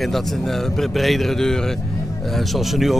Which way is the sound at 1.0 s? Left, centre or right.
Centre.